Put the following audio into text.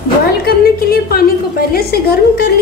Boil करने के लिए पानी को पहले से गर्म कर।